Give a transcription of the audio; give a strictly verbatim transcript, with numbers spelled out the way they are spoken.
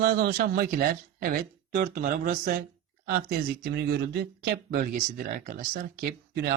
Oluşan makiler. Evet, dört numara burası Akdeniz iklimini görüldü. Kep bölgesidir arkadaşlar. Kep Güney.